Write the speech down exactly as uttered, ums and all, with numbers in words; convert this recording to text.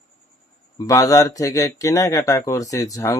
বাজার থেকে কেনাকাটা করছি।